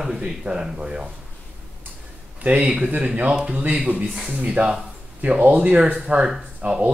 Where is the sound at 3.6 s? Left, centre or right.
Right.